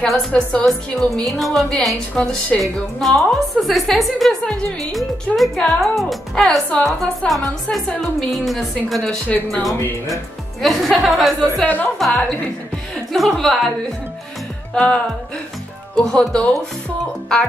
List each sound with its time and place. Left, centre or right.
0.0 s a woman's voice: centre
0.3 s a woman's voice: centre
0.7 s a woman's voice: centre
11.6 s a woman's voice: left
12.0 s a woman's voice: centre
14.7 s music: centre
16.0 s speech: centre